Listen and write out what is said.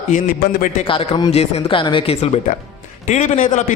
ఈయన్ని ఇబ్బంది పెట్టే కార్యక్రమం చేసేందుకు ఆయన మీద కేసులు పెట్టారు. టీడీపీ నేతల.